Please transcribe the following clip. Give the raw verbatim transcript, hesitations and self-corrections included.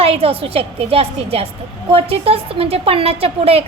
Size असू शकते जास्तीत जास्त. क्वचितच म्हणजे पन्नासच्या पुढे.